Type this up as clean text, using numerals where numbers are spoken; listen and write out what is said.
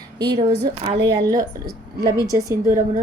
ఈరోజు ఆలయాల్లో లభించే సింధూరమును.